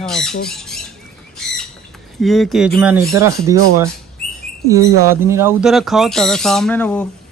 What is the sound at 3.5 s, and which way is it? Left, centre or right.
Speech, right.